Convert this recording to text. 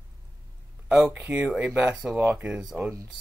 OQ, a Masterlock is on